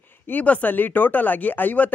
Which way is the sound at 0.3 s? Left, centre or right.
Left.